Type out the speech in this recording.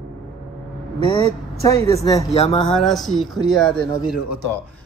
めっちゃいいですね。ヤマハらしいクリアで伸びる音。